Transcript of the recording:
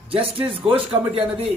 Justice Ghosh committee అనేది.